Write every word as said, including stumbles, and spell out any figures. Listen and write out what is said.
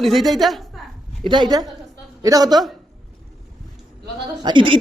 এটা এটা এটা এটা এটা কত?